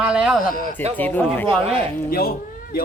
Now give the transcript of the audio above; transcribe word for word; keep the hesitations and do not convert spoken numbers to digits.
มาแล้ว เศรษฐีรุ่นใหม่ บอกเลย เดี๋ยว